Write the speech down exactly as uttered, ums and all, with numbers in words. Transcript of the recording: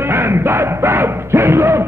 And that baptism.